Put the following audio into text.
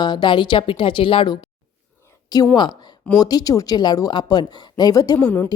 डाळीच्या पिठाचे लाडू किंवा मोतीचूरचे लाडू आपण नैवेद्य म्हणून.